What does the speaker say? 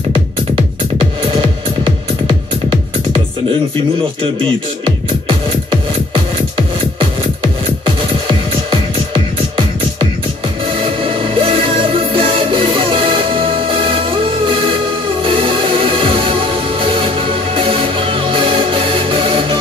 Dass dann irgendwie nur noch der Beat.